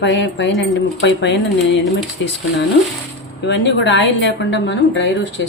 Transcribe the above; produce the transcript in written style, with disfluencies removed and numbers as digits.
పైన అండి 30 పైన నేను ఎండుమిర్చి తీసుకున్నాను. ఇవన్నీ కూడా ఆయిల్ లేకుండా మనం డ్రై రోస్ట్.